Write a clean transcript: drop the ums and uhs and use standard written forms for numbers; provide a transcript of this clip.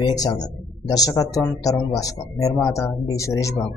వివేక్ సాగర్. దర్శకత్వం తరుణ్ భాస్కర్. నిర్మాత డి. సురేష్ బాబు.